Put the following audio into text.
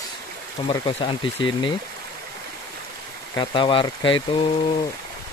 Pemerkosaan di sini kata warga itu.